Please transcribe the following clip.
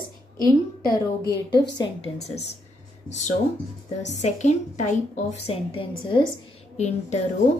Interrogative sentences. So the second type of sentence is interrogative.